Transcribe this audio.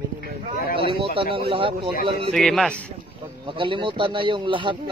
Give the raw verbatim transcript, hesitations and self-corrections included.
Makalimutan ng lahat, wag lang Sige, mas. Makalimutan na yung lahat.